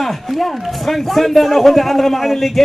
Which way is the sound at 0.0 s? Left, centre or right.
Centre.